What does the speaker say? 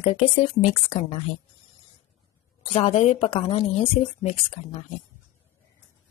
करके सिर्फ मिक्स करना है, ज़्यादा देर पकाना नहीं है, सिर्फ मिक्स करना है।